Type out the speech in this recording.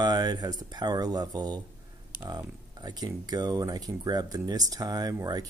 It has the power level. I can go and I can grab the NIST time, or I